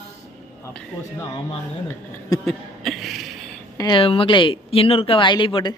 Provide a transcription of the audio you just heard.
அப்கோர்ஸ்னா ஆமாங்கன்னு அர்த்தம். மகளே, இன்னொருக்கா வாயிலே போடு.